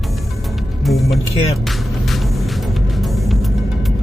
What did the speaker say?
มุมมันแคบ